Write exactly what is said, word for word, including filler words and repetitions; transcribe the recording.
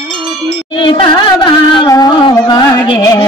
बागे।